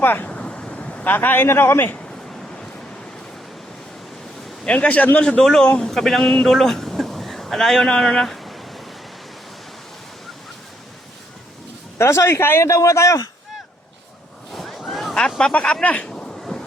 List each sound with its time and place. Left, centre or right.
0.0 s speech: left
0.3 s waves: left
1.1 s a man's voice: left
4.6 s a man's voice: left
5.4 s speech: centre
7.9 s a sound: centre
11.9 s a man's voice: left
12.4 s a man's voice: left
12.6 s a man's voice: left
14.5 s waves: centre
15.4 s speech: centre
15.8 s speech: left
16.0 s a sound: centre